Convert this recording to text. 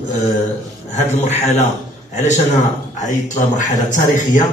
هذه المرحلة علاش أنا عيطت لها مرحلة تاريخية.